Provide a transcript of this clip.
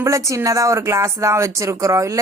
சின்னதா ஒரு கிளாஸ் தான் வச்சிருக்கிறோம். இல்ல.